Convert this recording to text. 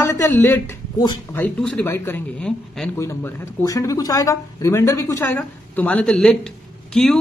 लेते हैं लेट कोश, भाई 2 से डिवाइड करेंगे, एन कोई नंबर है तो क्वोशेंट भी कुछ आएगा, रिमाइंडर भी कुछ आएगा। तो मान लेते हैं लेट क्यू।